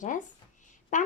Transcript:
Ben